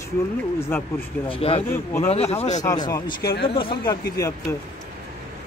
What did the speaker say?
Yo'lni izlab ko'rish kerak. Odamlar hamma sarson. Ichkarida bir xil gap ketyapti.